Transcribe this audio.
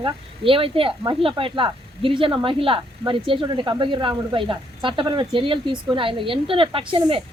ఏవైతే మహిళ పట్ల గిరిజన మహిళ మరి చేసినటువంటి కంబగిరి రాముడి పైన చట్టపరమైన చర్యలు తీసుకొని ఆయన వెంటనే తక్షణమే